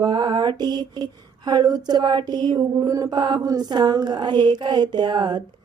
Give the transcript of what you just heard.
वाटी. हळूच वाटी उघडून पाहून सांग आहे काय त्यात.